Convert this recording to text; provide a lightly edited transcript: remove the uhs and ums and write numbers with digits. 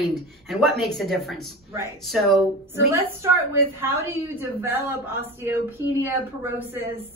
And what makes a difference? Right. So let's start with, how do you develop osteopenia, porosis?